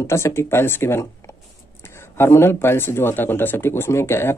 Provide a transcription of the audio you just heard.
contraceptive piles के बारे में, हार्मोनल पाइल्स जो होता है कॉन्ट्रासेप्टिव, उसमें क्या